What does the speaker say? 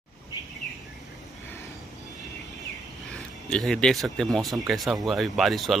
जैसे कि देख सकते हैं मौसम कैसा हुआ है, अभी बारिश वाला।